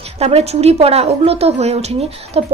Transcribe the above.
তারপরে চুড়ি পরা, ওগুলো তো হয়ে ওঠেনি। তো।